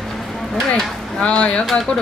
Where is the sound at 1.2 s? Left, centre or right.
Left.